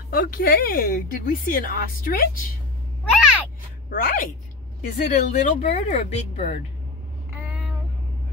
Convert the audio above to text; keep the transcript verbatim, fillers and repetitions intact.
Okay, did we see an ostrich? Right. Right. Is it a little bird or a big bird? Um.